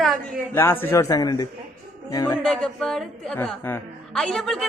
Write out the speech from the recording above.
Last shorts എങ്ങനെയുണ്ട്? മുണ്ടകപ്പാടത്ത് അതാ. അതിലെ.